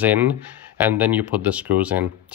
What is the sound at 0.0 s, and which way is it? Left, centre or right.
Speech, centre.